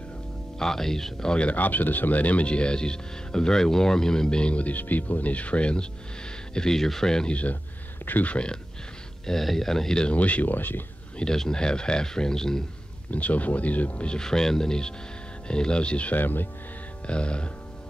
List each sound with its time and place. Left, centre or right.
0.6 s speech: centre
1.5 s speech: left
6.5 s speech: centre
8.0 s speech: left
9.2 s speech: centre
10.1 s speech: left
11.1 s speech: centre
13.1 s speech: left
14.0 s speech: centre
16.2 s speech: left
17.0 s speech: left